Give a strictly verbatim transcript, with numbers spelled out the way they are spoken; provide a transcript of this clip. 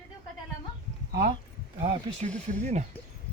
देऊ का त्याला मग? हा हा, पिशवी दुसरी दे ना.